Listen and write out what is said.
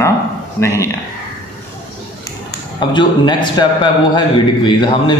नहीं है। अब जो नेक्स्ट स्टेप है वो है विडक्विज। हमने।